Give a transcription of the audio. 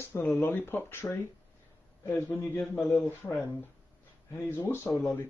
Than a lollipop tree is when you give him a little friend, and he's also a lollipop.